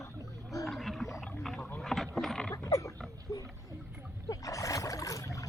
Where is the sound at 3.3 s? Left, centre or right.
Left.